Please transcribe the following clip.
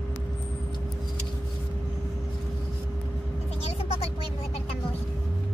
Enseñarles un poco el pueblo de Perth Amboy.